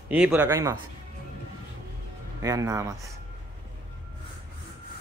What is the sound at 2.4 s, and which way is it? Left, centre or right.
Speech, centre.